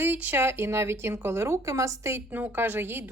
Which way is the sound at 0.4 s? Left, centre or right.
Right.